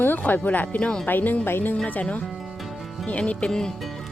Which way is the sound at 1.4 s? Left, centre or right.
Left.